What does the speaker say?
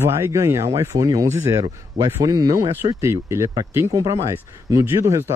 Vai ganhar um iPhone 11 Zero. O iPhone não é sorteio, ele é para quem compra mais. No dia do resultado.